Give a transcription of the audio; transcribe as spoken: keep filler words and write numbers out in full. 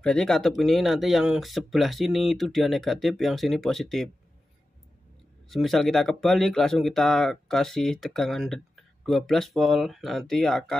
Berarti katup ini nanti yang sebelah sini itu dia negatif, yang sini positif. Semisal kita kebalik, langsung kita kasih tegangan dua belas volt, nanti akan.